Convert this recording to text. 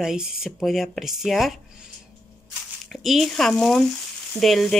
Ahí sí se puede apreciar. Y jamón del de